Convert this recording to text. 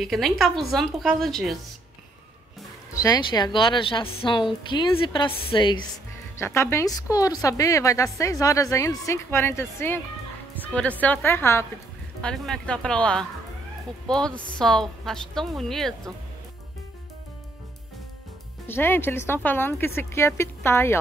Que nem tava usando por causa disso. Gente, agora já são 15 para 6. Já tá bem escuro, sabia? Vai dar 6 horas ainda, 5h45. Escureceu até rápido. Olha como é que tá pra lá. O pôr do sol. Acho tão bonito. Gente, eles estão falando que isso aqui é pitaia,